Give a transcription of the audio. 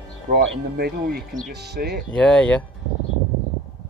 Right in the middle, you can just see it. Yeah, yeah.